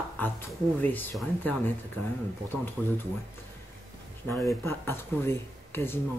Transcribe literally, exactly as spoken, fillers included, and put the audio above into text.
À trouver sur internet quand même, pourtant on trouve de tout, hein. Je n'arrivais pas à trouver quasiment.